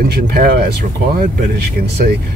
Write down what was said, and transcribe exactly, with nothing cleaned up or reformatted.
Engine power as required, but as you can see,